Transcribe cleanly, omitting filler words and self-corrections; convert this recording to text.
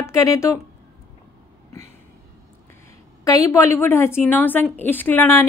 करें तो कई बॉलीवुड हसीनाओं संग इश्क लड़ाने।